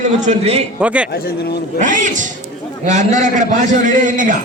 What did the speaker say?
కూర్చోండి. Okay. Right, అందరూ అక్కడ భాష రెడీ అయింది.